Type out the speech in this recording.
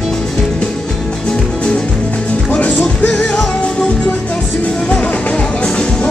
Por eso un día no fue casi de nada.